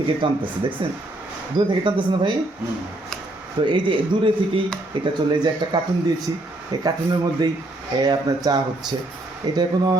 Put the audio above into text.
থেকে টানতেছে, দেখছেন? দূরে থেকে টানতেছে না ভাই? তো এই যে দূরে থেকেই এটা চলে, যে একটা কার্টুন দিয়েছি, এই কার্টুনের মধ্যেই আপনার চা হচ্ছে। এটা কোনো।